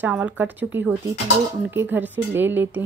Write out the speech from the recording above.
चावल कट चुकी होती तो वो उनके घर से ले लेते हैं।